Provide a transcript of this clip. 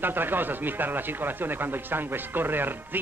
Tutt'altra cosa smistare la circolazione quando il sangue scorre arzillo.